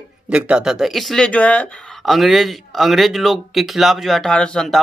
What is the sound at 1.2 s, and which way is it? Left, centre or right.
Speech, centre.